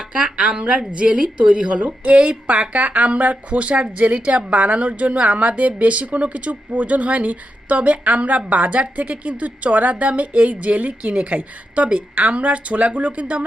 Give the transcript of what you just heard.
পাকা আমড়ার জেলি তৈরি হলো। এই পাকা আমড়ার খোসার জেলিটা বানানোর জন্য আমাদের বেশি কোনো কিছু প্রয়োজন হয়নি, তবে আমরা বাজার থেকে কিন্তু চড়া দামে এই জেলি কিনে খাই। তবে আমড়ার ছোলাগুলো কিন্তু আমরা